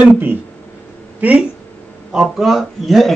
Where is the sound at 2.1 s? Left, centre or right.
Centre.